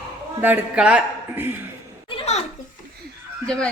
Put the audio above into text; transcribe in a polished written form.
ഇത് അടുക്കള.